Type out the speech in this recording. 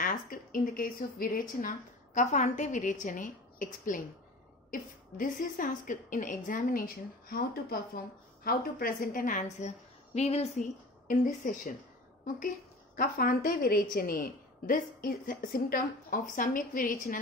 Asked in the case of Virechana, Kaphante Virechane, explain. If this is asked in examination, how to perform, how to present an answer, we will see in this session. Okay, Kaphante Virechane. This is a symptom of Samyak Virechana.